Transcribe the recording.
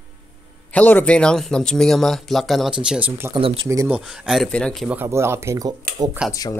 Hello, ripengrang, namchimengama, pilakan anga chanchia na·simang pilakan namchimengenmo. Ai, ripengrang, kema ka·bo, anga fan-ko off ka·atrangna.